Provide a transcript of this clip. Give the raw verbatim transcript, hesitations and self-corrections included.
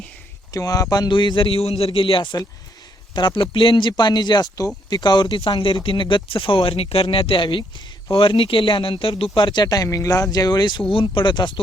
किंवा पानधुई जर येऊन जर गेली असेल तर आपलं प्लेन जे पाणी जे असतो पिकावरती चांगल्या रीतीने गच्च फवारणी करण्यात यावी. फवारणी केल्यानंतर दुपारच्या टायमिंगला ज्यावेळेस ऊन पडत असतो.